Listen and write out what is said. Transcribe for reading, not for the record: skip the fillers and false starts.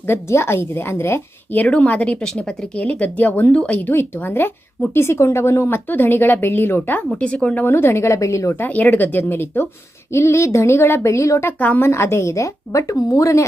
ಗದ್ಯ 5 ಇದೆ. ಅಂದರೆ ಎರಡು ಮಾದರಿ ಪ್ರಶ್ನೆ ಪತ್ರಿಕೆಯಲ್ಲಿ ಗದ್ಯ 1, 5 ಇತ್ತು. ಅಂದರೆ ಮುಟ್ಟಿಸಿಕೊಂಡವನು ಮತ್ತು ಧಣಿಗಳ ಬೆಳ್ಳಿ ಲೋಟ, ಮುಟ್ಟಿಸಿಕೊಂಡವನು ಧಣಿಗಳ ಬೆಳ್ಳಿ ಲೋಟ ಎರಡು ಗದ್ಯದ ಮೇಲಿತ್ತು. ಇಲ್ಲಿ ಧಣಿಗಳ ಬೆಳ್ಳಿ ಲೋಟ ಕಾಮನ್ ಅದೇ ಇದೆ, ಬಟ್ ಮೂರನೇ.